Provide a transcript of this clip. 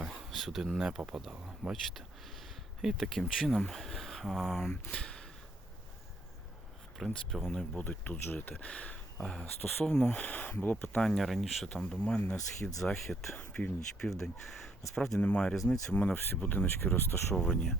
Сюди не попадала. Бачите? І таким чином, в принципі, вони будуть тут жити. Стосовно, було питання раніше там до мене: схід, захід, північ, південь. Насправді немає різниці, у мене всі будиночки розташовані.